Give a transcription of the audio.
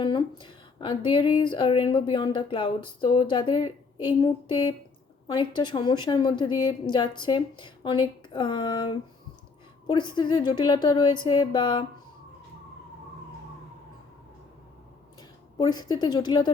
জন্য। There is a rainbow beyond the clouds. তো যাদের এই মুহূর্তে অনেকটা সমস্যার মধ্যে দিয়ে যাচ্ছে, অনেক পরিস্থিতিতে জটিলতা রয়েছে বা পরিস্থিতিতে জটিলতা।